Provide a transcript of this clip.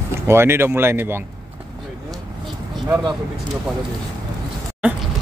Wah, ini udah mulai nih, Bang. Benar lah prediksi Bapak tadi. Hah?